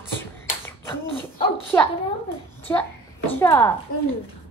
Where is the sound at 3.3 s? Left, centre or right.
Centre.